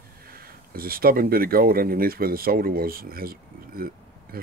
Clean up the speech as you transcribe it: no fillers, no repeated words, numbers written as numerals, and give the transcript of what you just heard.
There's a stubborn bit of gold underneath where the solder was. It have